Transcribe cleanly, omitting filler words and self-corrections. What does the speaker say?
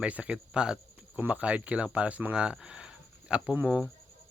May sakit pa at kumakayod ka lang para sa mga apo mo.